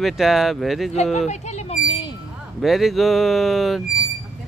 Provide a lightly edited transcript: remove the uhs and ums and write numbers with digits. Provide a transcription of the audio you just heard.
बेटा, very good. बैठे mummy. Very good.